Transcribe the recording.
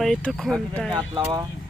इथं कोणता आहे? हात लावा.